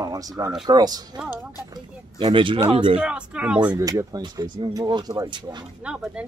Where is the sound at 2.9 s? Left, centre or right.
Centre.